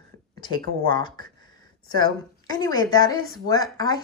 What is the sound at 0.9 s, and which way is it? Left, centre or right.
Speech, centre.